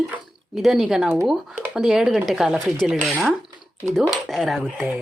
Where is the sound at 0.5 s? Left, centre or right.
Centre.